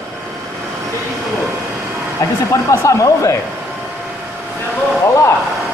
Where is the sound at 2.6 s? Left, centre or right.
Left.